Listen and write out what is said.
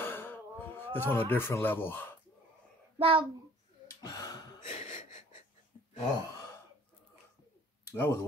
It's on a different level. Oh, that was.